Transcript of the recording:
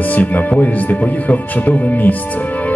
Сів на поїзд і поїхав в чудове місце.